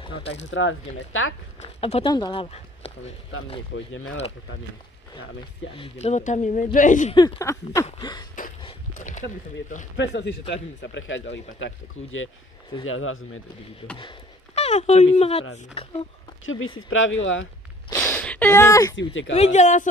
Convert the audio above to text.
No takže teraz ideme tak. A potom doľava. Potom tam nepôjdeme, lebo tam je námestie a my ideme. Lebo tam je medveď. Čo by som je to? Predstav si, že teraz by sme sa prechádzali iba takto kľude, cez ja zrazu medveď vybehol. Ahoj, Macko. Čo by si spravila? Ja si utekala. Videla som.